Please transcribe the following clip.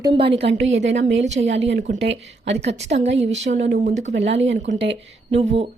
కుటుంబానికంటూ ఏదైనా మేలు చేయాలి అనుకుంటే అది ఖచ్చితంగా ఈ విషయంలో నువ్వు ముందుకు వెళ్ళాలి అనుకుంటే నువ్వు.